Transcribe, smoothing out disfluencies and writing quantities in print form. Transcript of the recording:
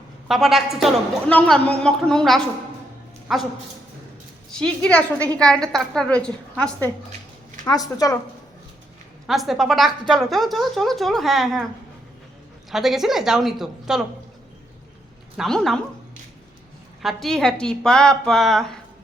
পাপা ডাকছে, চলো। নোংরা মগটা নোংরা, আসো আসো, শিগগির আসো, দেখি কারেন্টের তারটা রয়েছে। আসতে আসতে চলো, আসতে, পাপা ডাকছে, চলো চলো চলো চলো চলো। হ্যাঁ হ্যাঁ, ছাদে গেছিলে? যাওনি তো, চলো, নামো নামো, হাঁটি হাঁটি পা পা।